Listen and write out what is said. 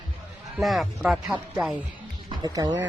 น่าประทับใจ และก็งาม